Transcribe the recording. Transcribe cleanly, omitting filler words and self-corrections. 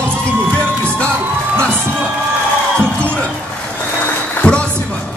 Do governo do Estado na sua futura próxima.